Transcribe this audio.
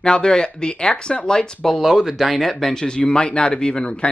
Now, the accent lights below the dinette benches, you might not have even kind